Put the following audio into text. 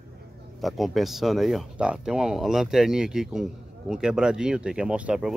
Tá compensando aí, ó. Tá, tem uma lanterninha aqui com quebradinho, tem que mostrar pra vocês.